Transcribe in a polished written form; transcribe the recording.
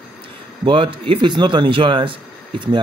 But if it's not on insurance, it may